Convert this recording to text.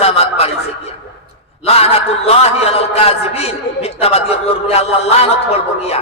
মাত বাড়িছে গিয়া। লানাতুল্লাহি আলাল কাযিবিন, মিথ্যাবাদী অকলর উপরে আল্লাহর লানত পড়বো গিয়া।